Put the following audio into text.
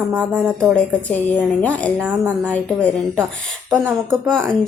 സമാധാനത്തോടെയൊക്കെ ചെയ്യുകയാണെങ്കിൽ എല്ലാം നന്നായിട്ട് വരും കേട്ടോ. ഇപ്പോൾ നമുക്കിപ്പോൾ 5